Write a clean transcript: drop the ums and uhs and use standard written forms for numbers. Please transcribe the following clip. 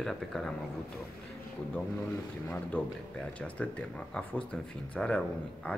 Pe care am avut-o cu domnul primar Dobre pe această temă a fost înființarea unui